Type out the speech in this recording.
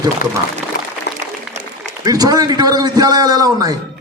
చెప్తున్నా. మీరు చూడండి, ఇటువరకు విద్యాలయాలు ఎలా ఉన్నాయి.